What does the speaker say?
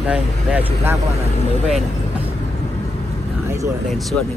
Đây, đây là trụ láp các bạn này, mới về này. Đấy, rồi là đèn sườn.